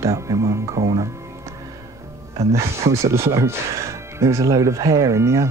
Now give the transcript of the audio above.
Up in one corner, and then there was a load of hair in the other.